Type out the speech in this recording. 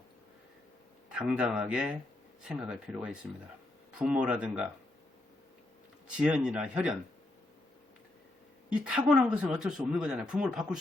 당당하게 생각할 필요가 있습니다. 부모라든가 지연이나 혈연, 이 타고난 것은 어쩔 수 없는 거잖아요. 부모를 바꿀